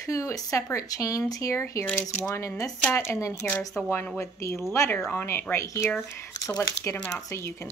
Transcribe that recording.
Two separate chains here. Here is one in this set, and then here is the one with the letter on it right here. So let's get them out so you can